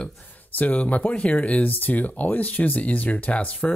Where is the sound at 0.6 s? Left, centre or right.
Left.